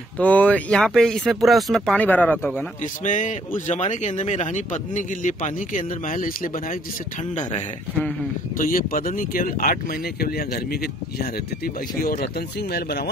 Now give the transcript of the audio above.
तो यहाँ पे इसमें पूरा उसमें पानी भरा रहता होगा ना? इसमें उस जमाने के अंदर में रानी पद्मिनी के लिए पानी के अंदर महल इसलिए बनाया जिससे ठंडा रहे। तो ये पद्मिनी केवल 8 महीने केवल यहाँ गर्मी के यहाँ रहती थी। बाकी और रतन सिंह महल बना हुआ।